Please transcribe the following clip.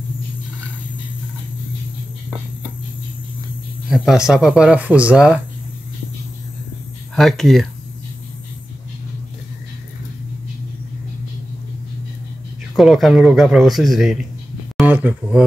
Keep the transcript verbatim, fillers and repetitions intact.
Vai passar para parafusar aqui. Deixa eu colocar no lugar para vocês verem. Pronto, meu povo.